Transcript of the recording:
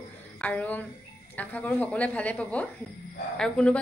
আৰু আশা কৰোঁ সকলোৱে ভালে পাব। আৰু কোনোবা।